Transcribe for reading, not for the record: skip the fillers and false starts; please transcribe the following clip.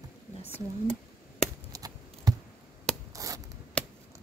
Last one.